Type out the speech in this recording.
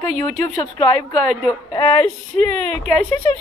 YouTube subscribe कर दो। ऐसे कैसे?